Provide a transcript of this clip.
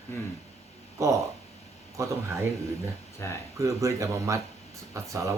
ก็ต้องหาอย่างอื่นนะ ใช่ เพื่อจะมามัดสาร